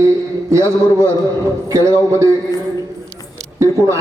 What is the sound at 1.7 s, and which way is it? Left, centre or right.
Speech, right.